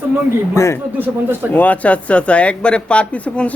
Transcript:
লুঙ্গি মাত্র 250 টাকা। ও আচ্ছা আচ্ছা আচ্ছা, একবারে পার পিসে 50।